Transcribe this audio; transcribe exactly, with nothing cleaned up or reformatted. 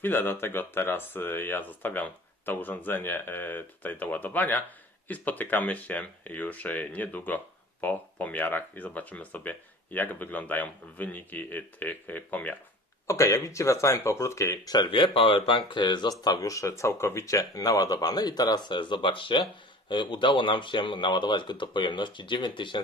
Chwilę, dlatego teraz ja zostawiam to urządzenie tutaj do ładowania i spotykamy się już niedługo po pomiarach i zobaczymy sobie, jak wyglądają wyniki tych pomiarów. Ok, jak widzicie, wracałem po krótkiej przerwie. Powerbank został już całkowicie naładowany i teraz zobaczcie, udało nam się naładować go do pojemności dziewięć tysięcy.